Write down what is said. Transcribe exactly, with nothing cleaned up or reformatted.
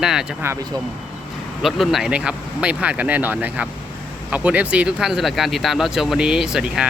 หน้าจะพาไปชม รถรุ่นไหนนะครับ ไม่พลาดกันแน่นอนนะครับ ขอบคุณ FC ทุกท่านสำหรับการติดตามรับชมวันนี้ สวัสดีครับ